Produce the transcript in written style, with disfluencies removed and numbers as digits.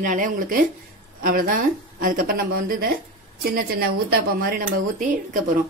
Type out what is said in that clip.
உங்களுக்கு அவ்வளோதான். அதுக்கப்புறம் நம்ம வந்து இதை சின்ன சின்ன ஊத்தாப்பம் மாதிரி நம்ம ஊற்றி எடுக்க போகிறோம்.